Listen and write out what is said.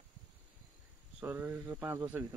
Sir 5 वर्षभित्र।